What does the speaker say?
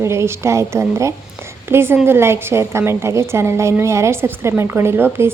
Video ಇಷ್ಟ ಆಯಿತು ಅಂದರೆ ಪ್ಲೀಸ್ ಒಂದು like, share, comment ಹಾಗೆ ಚಾನೆಲ್ನ ಇನ್ನೂ ಯಾರ್ಯಾರು ಸಬ್ಸ್ಕ್ರೈಬ್ ಮಾಡ್ಕೊಂಡಿಲ್ವೋ ಪ್ಲೀಸ್.